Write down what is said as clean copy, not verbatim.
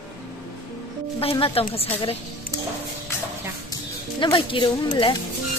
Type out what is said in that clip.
Bahai ma tongkha sagre. No bai kiro humle.